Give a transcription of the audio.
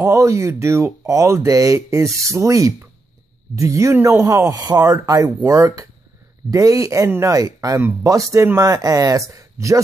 All you do all day is sleep. Do you know how hard I work? Day and night, I'm busting my ass just